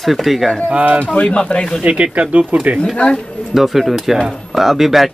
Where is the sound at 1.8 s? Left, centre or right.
Right.